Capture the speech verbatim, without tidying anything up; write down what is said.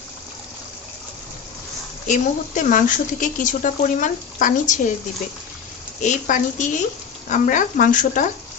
এই মুহূর্তে মাংস থেকে কিছুটা পরিমাণ পানি ছেড়ে দিবে। এই পানি দিয়েই আমরা মাংসটা।